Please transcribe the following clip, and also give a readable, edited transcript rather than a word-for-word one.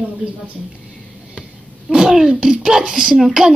Ga izbacim. Pretplatite se na kanal.